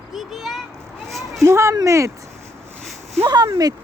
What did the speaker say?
Gidiyor. Muhammed. Muhammed.